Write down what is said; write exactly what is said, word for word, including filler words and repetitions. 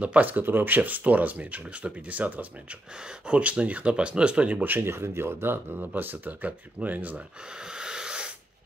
Напасть, которая вообще в сто раз меньше или в сто пятьдесят раз меньше. Хочет на них напасть. Но Эстонии больше ни хрен делать, да? Напасть это как, ну я не знаю.